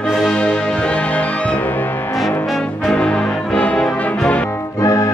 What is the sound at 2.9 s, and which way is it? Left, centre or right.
Brass instrument, centre.